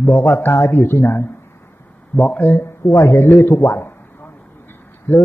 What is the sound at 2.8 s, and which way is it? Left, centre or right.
Speech, left.